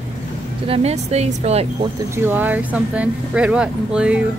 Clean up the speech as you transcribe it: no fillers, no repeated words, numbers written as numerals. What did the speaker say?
Did I miss these for like 4th of July or something? Red, white, and blue.